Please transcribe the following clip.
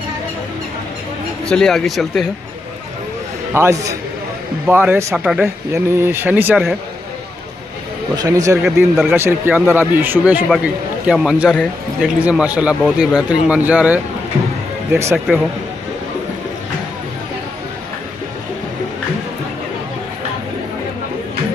चलिए आगे चलते हैं। आज बार है, सैटरडे यानी शनिचर है, तो शनिचर के दिन दरगाह शरीफ के अंदर अभी सुबह सुबह की क्या मंजर है देख लीजिए। माशाल्लाह बहुत ही बेहतरीन मंजर है, देख सकते हो।